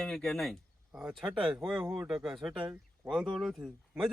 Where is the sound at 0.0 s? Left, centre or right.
Centre.